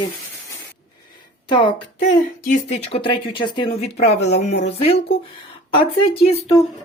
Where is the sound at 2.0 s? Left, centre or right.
Left.